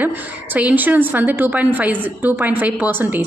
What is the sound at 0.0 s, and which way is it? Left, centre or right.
A woman's voice, right.